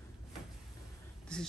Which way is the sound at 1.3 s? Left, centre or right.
Centre.